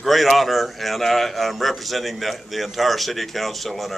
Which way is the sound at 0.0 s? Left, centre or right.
Centre.